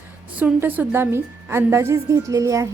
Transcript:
सुंठसुद्धा मी अंदाजेच घेतलेली आहे.